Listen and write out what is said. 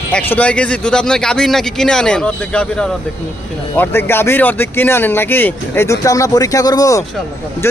100 টাকা কেজি দুধ আপনার গাভীর নাকি কিনে আনেন? অর্ধেক গাভীর আর অর্ধেক কিনা। অর্ধেক গাভীর অর্ধেক কিনে আনেন নাকি? এই দুধটা আমরা পরীক্ষা করব। ইনশাআল্লাহ।